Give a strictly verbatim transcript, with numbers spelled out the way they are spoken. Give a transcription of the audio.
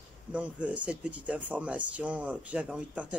Donc euh, cette petite information euh, que j'avais envie de partager.